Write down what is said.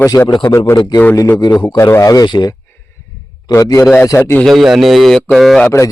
પછી આપણે ખબર પડે કેવો લીલો પીળો હુકારો આવે છે. તો અત્યારે આ છાંટી છે અને એક આપણે.